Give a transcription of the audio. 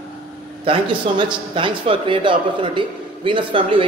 Thank you so much. Thanks for create opportunity. Venus family.